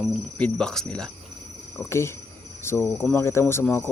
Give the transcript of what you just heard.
Feedbacks nila. Okay? So, kung makita mo sa mga